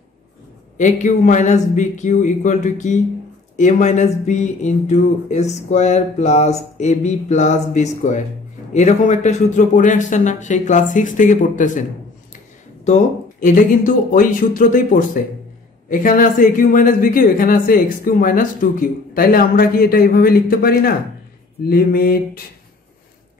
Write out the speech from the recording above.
A cube minus b cube equal to কি? A minus b into a square plus a b plus b square. এরকম একটা সূত্র পড়ে আসছেন না? সেই ক্লাস 6 থেকে পড়তেছেন। তো এটা কিন্তু ওই সূত্রতেই পড়ছে। এখানে আছে a cube minus b cube, এখানে আছে x cube minus two cube. তাইলে আমরা কি এটা এইভাবে লিখতে পারি না? লিমিট।